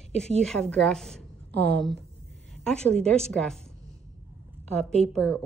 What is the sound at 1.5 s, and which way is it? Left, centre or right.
Speech, right.